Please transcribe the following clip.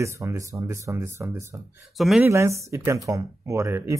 This one, this one, this one, this one, this one. So many lines it can form over here. If